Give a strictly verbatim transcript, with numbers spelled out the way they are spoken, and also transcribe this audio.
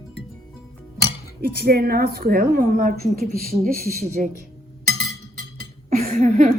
İçlerine az koyalım. Onlar çünkü pişince şişecek.